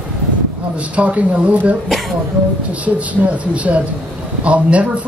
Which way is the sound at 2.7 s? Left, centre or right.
Right.